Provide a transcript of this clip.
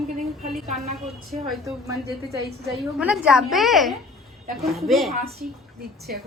দেখে খালি কান্না করছে, হয়তো মানে যেতে চাইছে, যাই হোক। মানে যাবে? এখন শুধু হাসি দিচ্ছে।